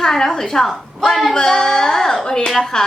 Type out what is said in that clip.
ค่ะแล้วสู่ช่องวันเวอร์วันนี้นะคะ